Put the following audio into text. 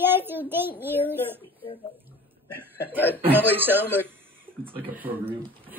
Date news. It's like a program.